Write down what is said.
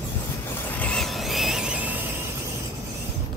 (no speech)